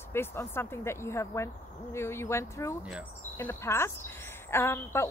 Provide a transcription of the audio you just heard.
based on something that you went through in the past. But